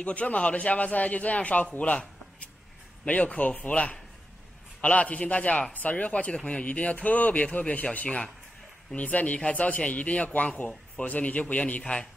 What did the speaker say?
结果这么好的下饭菜就这样烧糊了，没有口福了。好了，提醒大家，烧热化气的朋友一定要特别特别小心啊！你在离开灶前一定要关火，否则你就不要离开。